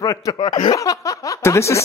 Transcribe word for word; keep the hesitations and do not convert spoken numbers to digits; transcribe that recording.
Front door. So this is